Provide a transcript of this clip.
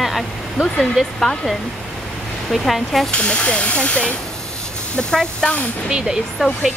I loosen this button, we can test the machine. You can see the press down speed is so quick.